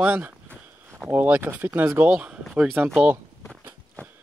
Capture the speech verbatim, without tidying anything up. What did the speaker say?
Plan or like a fitness goal. For example,